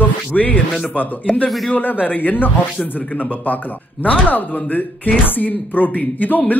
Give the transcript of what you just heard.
வே என்னன்னு பார்த்தோம். இந்த வீடியோல வேற என்ன ஆப்ஷன்ஸ் இருக்குன்னு நம்ம பார்க்கலாம். நாலாவது வந்து கேசீன் புரோட்டீன். இதுவும்.